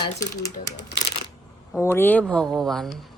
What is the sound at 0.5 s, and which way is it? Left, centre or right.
Speech, left.